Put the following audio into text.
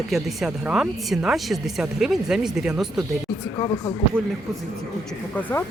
50 грам, ціна 60 гривень замість 99. І цікавих алкогольних позицій хочу показати.